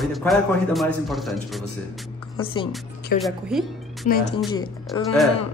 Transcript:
Qual é a corrida mais importante pra você? Como assim? Que eu já corri? Não entendi. É.